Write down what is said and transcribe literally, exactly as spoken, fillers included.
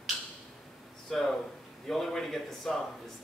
So the only way to get the sum is